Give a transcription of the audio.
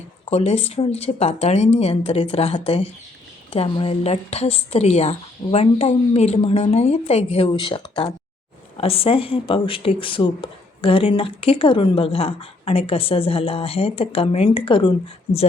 कोलेस्ट्रॉलची पातळी नियंत्रित राहते. त्यामुळे लठ्ठ स्त्रिया one time meal म्हणूनही ते घेऊ शकतात. असे हे पौष्टिक सूप घरी नक्की करून बघा आणि कसं झालं आहे ते कमेंट करून.